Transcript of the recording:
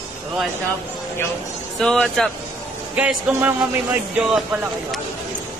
What's up? Yo. So what's up? Guys, kung mga may magjowa pala kayo.